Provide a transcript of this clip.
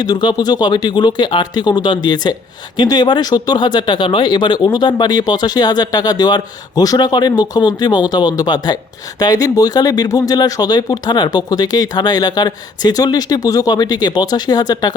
দুর্গাপুজো কমিটিগুলোকে আর্থিক অনুদান দিয়েছে, কিন্তু এবারে 70,000 টাকা নয়, এবারে অনুদান বাড়িয়ে 85,000 টাকা দেওয়ার ঘোষণা করেন মুখ্যমন্ত্রী মমতা বন্দ্যোপাধ্যায়। তাই এদিন বৈকালে বীরভূম জেলার সদয়পুর থানার পক্ষ থেকে এই থানা এলাকার 46টি পুজো কমিটিকে 85,000 টাকা।